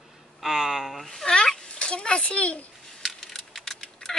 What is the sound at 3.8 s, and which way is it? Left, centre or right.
Typing, centre.